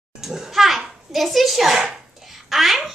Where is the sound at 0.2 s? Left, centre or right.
Centre.